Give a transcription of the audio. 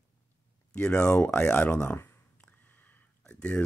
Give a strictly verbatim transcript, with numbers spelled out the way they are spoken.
You know, I, I don't know. There's